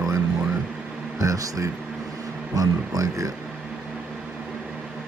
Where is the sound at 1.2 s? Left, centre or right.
Right.